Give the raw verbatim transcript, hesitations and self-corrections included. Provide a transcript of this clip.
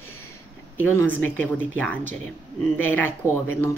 Io non smettevo di piangere, era il Covid, non.